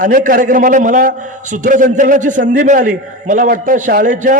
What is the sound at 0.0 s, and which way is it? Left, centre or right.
A man's voice, right.